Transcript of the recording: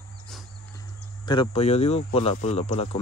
Pero pues yo digo por la.